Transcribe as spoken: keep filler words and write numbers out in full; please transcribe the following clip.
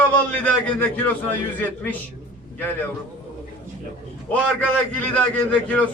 Alabalı lidakinin de kilosuna yüz yetmiş. Gel yavrum. O arkadaki lidakinin de kilosu.